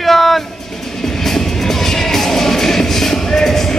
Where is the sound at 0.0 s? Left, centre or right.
Centre.